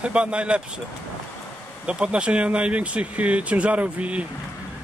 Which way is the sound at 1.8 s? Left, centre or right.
Centre.